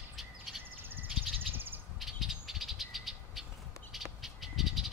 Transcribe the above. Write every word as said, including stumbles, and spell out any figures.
(no speech)